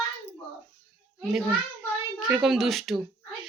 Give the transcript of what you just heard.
দেখুন কীরকম দুষ্টু।